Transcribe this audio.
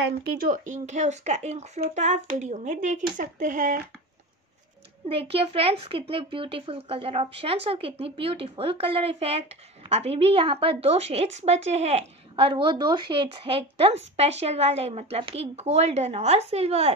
Pen की जो ink है उसका इंक फ्लो तो आप वीडियो में देख ही सकते हैं। देखिए फ्रेंड्स, कितने beautiful colour options और कितनी beautiful colour effect. अभी भी यहाँ पर दो शेड्स बचे हैं और वो दो शेड्स है एकदम स्पेशल वाले, मतलब कि गोल्डन और सिल्वर।